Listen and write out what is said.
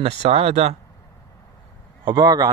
السعادة عبارة عن.